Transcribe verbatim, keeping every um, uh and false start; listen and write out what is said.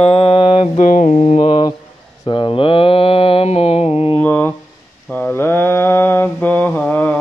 Salatullah salamullah ala Toha.